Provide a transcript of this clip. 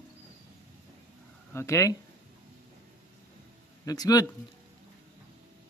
Okay, looks good.